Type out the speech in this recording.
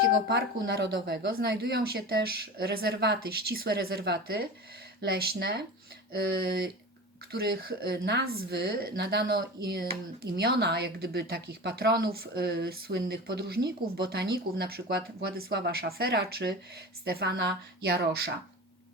Parku Narodowego znajdują się też rezerwaty, ścisłe rezerwaty leśne, których nazwy nadano imiona jak gdyby takich patronów, słynnych podróżników, botaników, na przykład Władysława Szafera czy Stefana Jarosza.